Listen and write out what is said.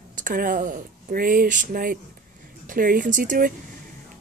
It's kind of grayish, light, clear. You can see through it.